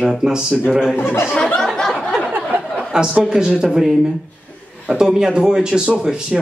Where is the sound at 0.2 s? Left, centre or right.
Centre.